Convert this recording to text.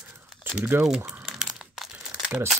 Two to go. Got a